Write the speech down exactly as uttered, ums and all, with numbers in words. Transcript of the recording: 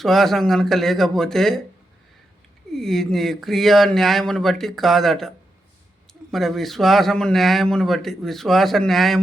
విశ్వాసం కనుక లేకపోతే ఈ క్రియ న్యాయమును బట్టి కాదట. మరి విశ్వాసము న్యాయమును బట్టి, విశ్వాస న్యాయం.